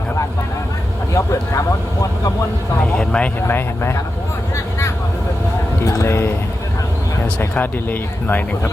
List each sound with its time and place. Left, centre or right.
1.1 s speech: left
3.0 s speech: centre
3.4 s speech: left
5.8 s speech: left
6.1 s speech: left
7.5 s speech: left